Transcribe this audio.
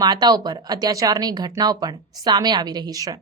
માતાઓ પર અત્યાચારની ઘટનાઓ પણ સામે આવી રહી છે.